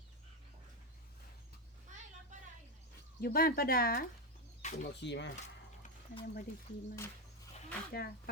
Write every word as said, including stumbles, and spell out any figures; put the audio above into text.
อยู่บ้านป้าดา คุณมาขี่มา ยังไม่ได้ขี่มาจ้า.